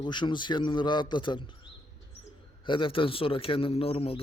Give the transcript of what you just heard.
Kuşumuz kendini rahatlatan, hedeften sonra kendini normalde.